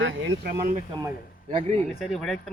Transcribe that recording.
ಏನು ಪ್ರಮಾಣ ಭೀ ಕಮ್ಮಿ ಆಗ್ಯದ. ಯಾಕ್ರಿ? ಸರಿ ಹೊಡೆಯಕ್ಕೆ.